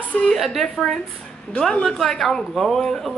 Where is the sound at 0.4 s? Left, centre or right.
Centre.